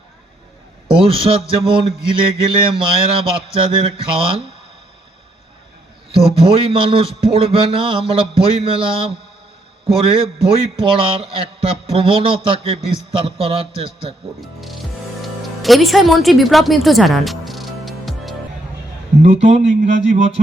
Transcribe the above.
ঔষধ যেমন গিলে গেলে মায়েরা বাচ্চাদের খাওয়ান, তো বই মানুষ পড়বে না, আমরা বই মেলা করে বই পড়ার একটা প্রবণতাকে বিস্তার করার চেষ্টা করি। এ বিষয়ে মন্ত্রী বিপ্লব মিত্র জানান, নতুন ইংরাজি বছর।